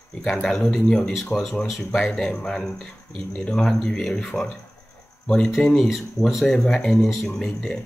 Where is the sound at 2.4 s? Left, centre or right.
Centre; by 5.5 s left.